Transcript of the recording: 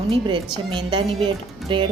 Bread છે, મેંદાની bread.